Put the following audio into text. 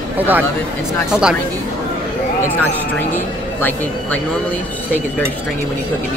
Hold on. I love it. It's not stringy. It's not stringy. Like normally, steak is very stringy when you cook it.